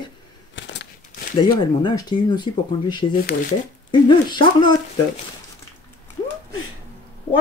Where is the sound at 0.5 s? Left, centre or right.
Left.